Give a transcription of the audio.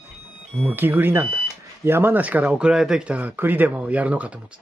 むき栗なんだ。山梨から送られてきた栗でもやるのかと思って。